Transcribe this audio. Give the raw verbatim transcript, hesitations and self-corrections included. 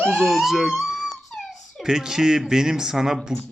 Buz olacak. Peki benim sana bu.